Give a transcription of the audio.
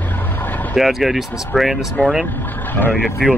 Dad's got to do some spraying this morning. I'm going to get fuel.